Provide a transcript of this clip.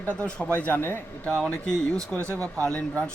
এটা তো সবাই জানে, এটা অনেকেই ইউজ করেছে বা ফারলিন ব্র্যান্ড।